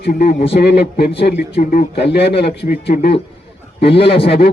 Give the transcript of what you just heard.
ఇచ్చిండు, ముసలోళ్ళకు పెన్షన్లు ఇచ్చిండు, కళ్యాణ లక్ష్మి ఇచ్చిండు, పిల్లల చదువు.